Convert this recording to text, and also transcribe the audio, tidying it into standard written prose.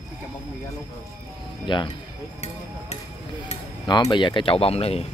Dạ. Nó bây giờ cái chậu bông đó thì.